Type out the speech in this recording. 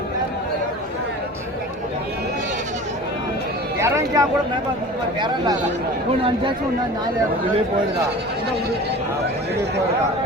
இறங்கிச்சா கூட மேப்பா. ஒன்று அஞ்சாச்சும் ஒன்று நாலு. போகுதுடா. போகுதுடா.